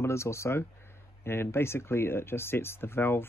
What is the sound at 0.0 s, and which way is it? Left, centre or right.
Speech, left.